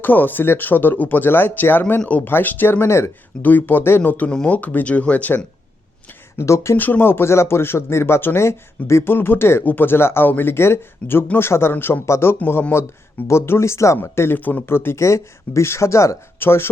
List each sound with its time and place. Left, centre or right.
0.0 s speech: left
6.3 s speech: left
6.7 s speech: left